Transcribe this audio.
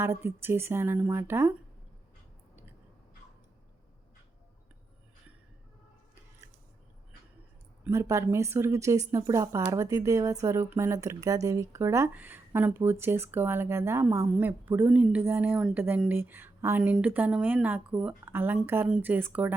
హారతి ఇచ్చేసాను అనమాట. మరి పరమేశ్వరికి చేసినప్పుడు ఆ పార్వతీదేవ స్వరూపమైన దుర్గాదేవికి కూడా మనం పూజ చేసుకోవాలి కదా. మా అమ్మ ఎప్పుడూ నిండుగానే ఉంటుందండి. ఆ నిండుతనమే నాకు అలంకరణ చేసుకోవడానికి.